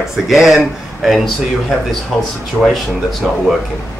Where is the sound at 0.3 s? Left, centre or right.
Centre.